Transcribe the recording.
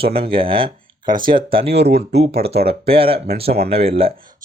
சொன்னவங்க கடைசியாக தனி ஒருவன் 2 படத்தோட பேரை மென்ஷன் பண்ணவே இல்லை.